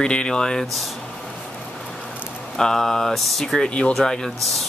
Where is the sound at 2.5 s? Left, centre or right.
Centre.